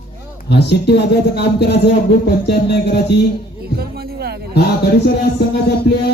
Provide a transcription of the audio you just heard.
हा, शिट्टी वाजवायचं काम करायचं, अगदी पंचायत नाही करायची. हा, कडीसर या संघाचा प्लेअर.